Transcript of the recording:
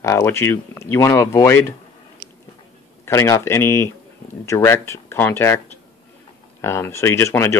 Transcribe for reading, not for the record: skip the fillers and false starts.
What you want to avoid cutting off any direct contact. So you just want to do